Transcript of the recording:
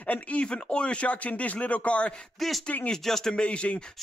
And even oil sharks in this little car. This thing is just amazing.